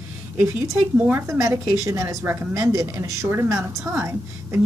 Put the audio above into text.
If you take more of the medication than is recommended in a short amount of time, then